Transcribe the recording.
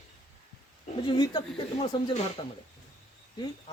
म्हणजे विविधता किती तुम्हाला समजेल भारतामध्ये की.